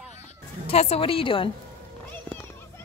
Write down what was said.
Tessa, what are you doing?